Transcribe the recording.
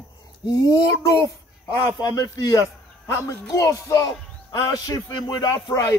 Who doof off a mi face. And mi go so and shift him wid a fry.